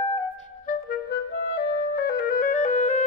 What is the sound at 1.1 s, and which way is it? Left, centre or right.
Clarinet, left.